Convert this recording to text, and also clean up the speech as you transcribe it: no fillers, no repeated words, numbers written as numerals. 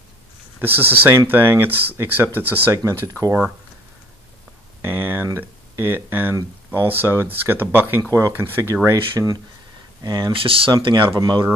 This is the same thing, except it's a segmented core, and also it's got the bucking coil configuration, and it's just something out of a motor.